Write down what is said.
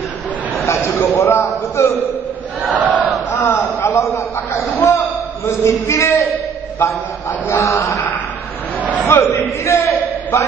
Tak cukup orang, betul? Ha, kalau nak pakai semua, mesti pilih banyak-banyak. Mesti pilih.